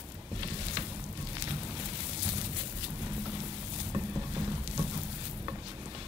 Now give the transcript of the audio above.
(no speech)